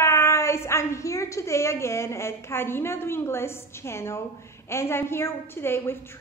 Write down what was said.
Guys, I'm here today again at Karina do Inglês channel, and I'm here today with